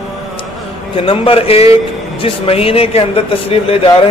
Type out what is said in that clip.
कि नंबर 1, जिस महीने के अंदर तशरीफ़ ले जा रहे।